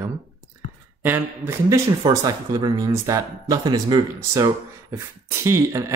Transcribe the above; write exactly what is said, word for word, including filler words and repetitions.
And the condition for static equilibrium means that nothing is moving. So if T and